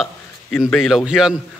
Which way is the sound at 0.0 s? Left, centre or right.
Centre.